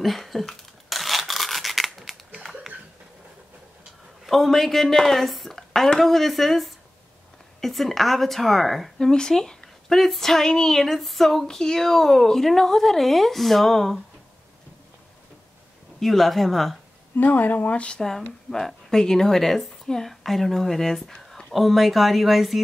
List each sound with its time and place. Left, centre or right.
0.0 s a sound: centre
4.3 s speech: centre
16.0 s speech: centre
17.1 s speech: left
17.9 s speech: centre